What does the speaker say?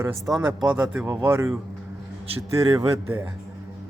Перестане падати в аварію 4 ВД.